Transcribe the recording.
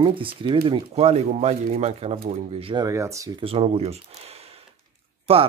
Commenti scrivetemi quale gommaglie vi mancano a voi invece, ragazzi, perché sono curioso.